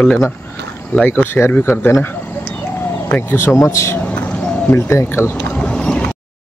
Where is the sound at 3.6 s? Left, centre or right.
Left.